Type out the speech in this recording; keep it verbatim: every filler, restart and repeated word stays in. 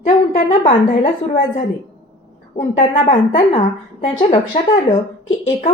त्या उंटांना बांधायला सुरुवात झाली. उंटांना बांधताना त्यांच्या लक्षात आलं की एका.